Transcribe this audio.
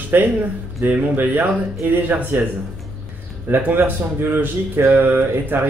Holstein, des Montbéliardes et des Jersiaises. La conversion biologique est arrivée.